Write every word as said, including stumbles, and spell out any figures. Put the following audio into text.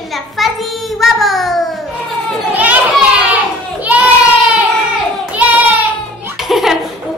The Fuzzy Wubble! Yeah! Yeah! Yeah!